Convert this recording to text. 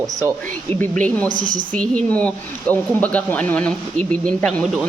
So, ibiblame mo, sisisihin mo, kung kumbaga kung ano-anong ibibintang mo doon.